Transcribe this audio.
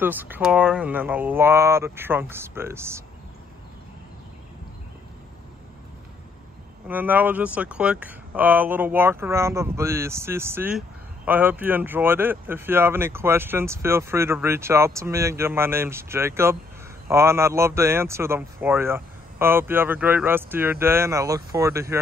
This car, and then a lot of trunk space. And then that was just a quick little walk around of the CC. I hope you enjoyed it. If you have any questions, feel free to reach out to me. Again, my name's Jacob, and I'd love to answer them for you. I hope you have a great rest of your day, and I look forward to hearing.